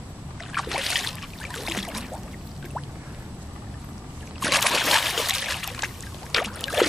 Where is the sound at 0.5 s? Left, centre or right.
Centre.